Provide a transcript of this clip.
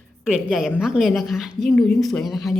เกล็ดใหญ่มากเลยนะคะ ยิ่งดูยิ่งสวยนะคะ